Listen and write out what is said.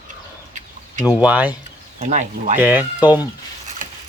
หนูหวาย อันไหนหนูหวาย แกง ต้ม